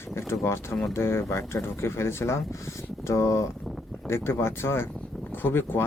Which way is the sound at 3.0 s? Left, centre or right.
Left.